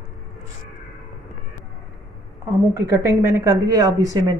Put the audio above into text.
आमों की कटिंग मैंने कर ली है। अब इसे मैं